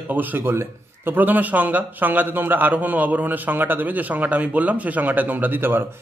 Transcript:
অবশ্যই করলে। তো প্রথমে সংজ্ঞা, সংজ্ঞাতে তোমরা আরোহণ ও অবরোহণের সংজ্ঞাটা দেবে, যে সংজ্ঞাটা আমি বললাম সেই সংজ্ঞাটাই তোমরা দিতে পারো।